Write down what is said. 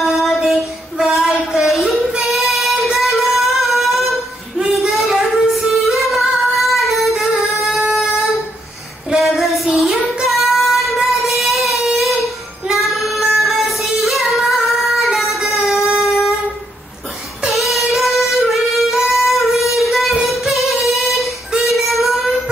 வாழ்க்கையின் வேர்களோ மிக ரகசியமானது. ரகசியம் காண்பதே நம் அவசியமானது. தேடல் உள்ள உயிர்களுக்கே தினமும்.